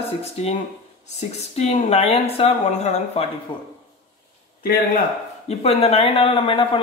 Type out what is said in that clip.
16, 16 nines are 144. கிளியருங்களா? இப்போ இந்த 9ஆல் நம்ம என்ன பண்ணலாம்?